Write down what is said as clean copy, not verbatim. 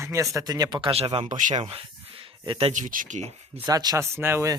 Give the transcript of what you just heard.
Niestety nie pokażę wam, bo się te drzwiczki zatrzasnęły.